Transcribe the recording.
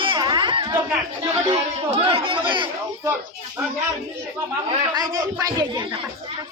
Ay, J, J, J.